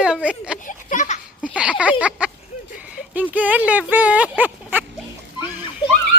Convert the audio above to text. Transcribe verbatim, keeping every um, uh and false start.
అవే. ఇంకేం లేవే.